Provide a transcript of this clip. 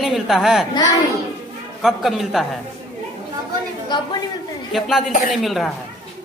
नहीं मिलता है? नहीं। कब कब मिलता है? कब नहीं मिलता है। कितना दिन से नहीं मिल रहा है?